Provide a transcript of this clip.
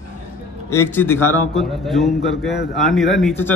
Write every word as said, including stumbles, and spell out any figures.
एक चीज दिखा रहा हूँ आपको जूम करके, आ नहीं रहा नीचे चल।